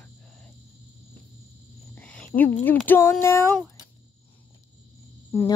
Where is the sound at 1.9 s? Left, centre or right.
Centre.